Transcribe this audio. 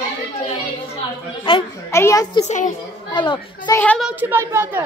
And he has to say hello. Say hello to my brother.